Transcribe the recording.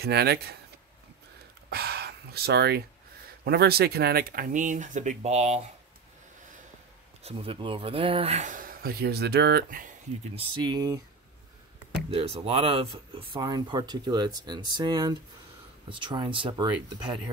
Kinetic. Sorry. Whenever I say kinetic, I mean the big ball. Some of it blew over there. But here's the dirt. You can see there's a lot of fine particulates and sand. Let's try and separate the pet hair.